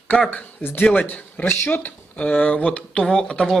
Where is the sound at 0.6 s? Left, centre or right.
Left.